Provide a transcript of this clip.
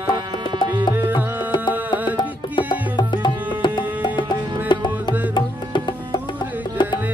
फिर आग की उस झील में वो ज़रूर।